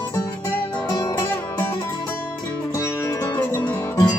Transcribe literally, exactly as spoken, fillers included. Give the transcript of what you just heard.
(no speech)